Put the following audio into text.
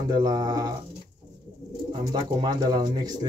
Am dat comandă la Next.